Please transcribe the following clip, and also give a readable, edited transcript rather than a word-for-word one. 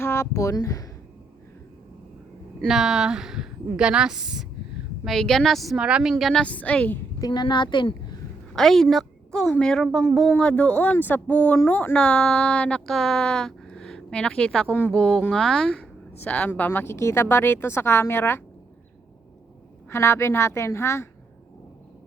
Hapon na ganas. May ganas, maraming ganas. Ay, tingnan natin. Ay, nako, meron pang bunga doon sa puno na may nakita akong bunga. Saan ba? Makikita ba rito sa camera? Hanapin natin, ha?